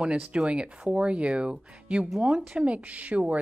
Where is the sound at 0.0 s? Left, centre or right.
Right.